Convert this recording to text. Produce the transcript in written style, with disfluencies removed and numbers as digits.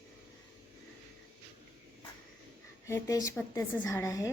हे तेजपत्त्याचं झाड आहे.